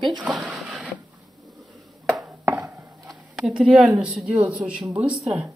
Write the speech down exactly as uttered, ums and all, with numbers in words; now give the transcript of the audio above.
Печку. Это реально все делается очень быстро.